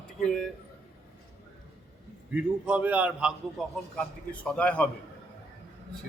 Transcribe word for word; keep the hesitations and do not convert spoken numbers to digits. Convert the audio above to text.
দিকে বিরূপ হবে আর ভাগ্য কখন কার দিকে সদয় হবে।